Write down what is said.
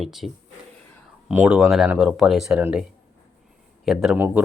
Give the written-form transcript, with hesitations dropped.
ఇచ్చి 380 రూపాయలు వేశారండి. ఇద్దరు ముగ్గురు.